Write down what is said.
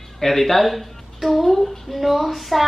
Editar. Tú no.